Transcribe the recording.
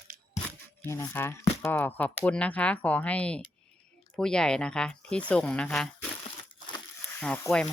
นี่นะคะ ก็ขอบคุณนะคะ ขอให้ ผู้ใหญ่นะคะ ที่ส่งนะคะ หน่อกล้วยมา